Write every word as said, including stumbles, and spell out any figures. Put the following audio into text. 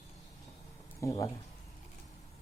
हे बघा.